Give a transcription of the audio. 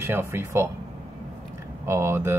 Of free fall, or the